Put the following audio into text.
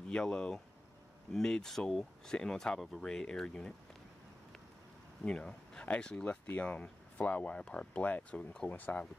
Yellow midsole sitting on top of a red air unit. You know, I actually left the flywire part black so it can coincide with